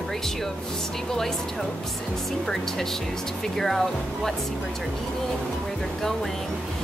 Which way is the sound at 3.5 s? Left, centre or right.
Centre.